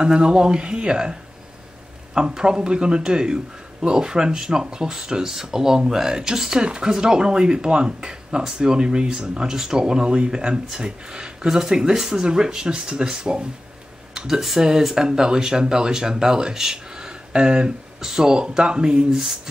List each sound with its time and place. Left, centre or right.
0.0 s speech: right
2.1 s speech: centre
14.1 s a sound: centre
14.6 s speech: centre